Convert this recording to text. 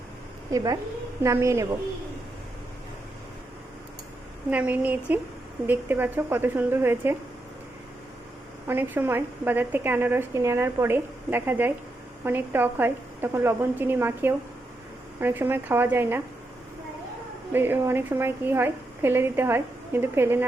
এবার নামিয়ে নেব। নামিয়ে নিয়েছি, দেখতে পাচ্ছ কত সুন্দর হয়েছে। অনেক সময় বাজার থেকে আনারস কিনে আনার পরে দেখা যায় অনেক টক হয়, তখন লবণ চিনি মাখিয়েও অনেক সময় খাওয়া যায় না, অনেক সময় কি হয় ফেলে দিতে হয়, কিন্তু ফেলে না।